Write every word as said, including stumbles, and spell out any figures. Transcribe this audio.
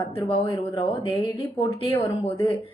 பத்து ரூபாவோ இருபது ரூபாவோ டெய்லி போட்டுகிட்டே வரும்போது.